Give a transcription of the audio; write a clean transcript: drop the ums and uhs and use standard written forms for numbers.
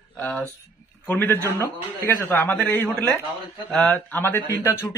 কর্মীদের জন্য, ঠিক আছে। তো আমাদের এই হোটেলে আমাদের 3টা ছুটি।